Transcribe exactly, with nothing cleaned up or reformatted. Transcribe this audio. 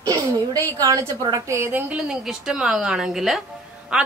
ഇവിടെ ഈ കാണിച്ച പ്രൊഡക്റ്റ് ഏതെങ്കിലും നിങ്ങൾക്ക് ഇഷ്ടമാകുകയാണെങ്കിൽ.